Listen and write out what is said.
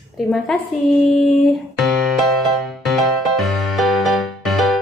Terima kasih.